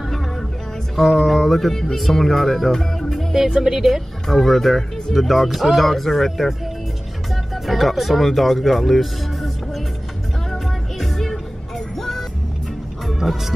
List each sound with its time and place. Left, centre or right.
0.9 s speech: centre
3.7 s speech: centre
4.3 s speech: centre
7.5 s speech: centre
10.5 s music: centre